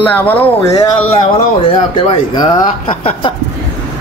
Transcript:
Level हो गया, level हो गया आपके भाई का।